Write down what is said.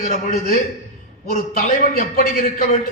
பொழுது ஒரு தலைவன் எப்படி இருக்க வேண்டும்?